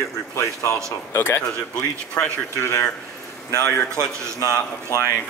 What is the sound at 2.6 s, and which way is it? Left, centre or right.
Speech, left.